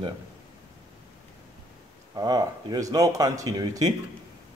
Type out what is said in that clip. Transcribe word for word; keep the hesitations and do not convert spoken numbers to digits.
Ah, there is no continuity.